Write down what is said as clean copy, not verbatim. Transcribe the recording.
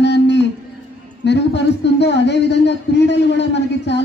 మెరుగుపరుస్తుందో అదేవిధంగా క్రీడలు కూడా మనకి చాలా.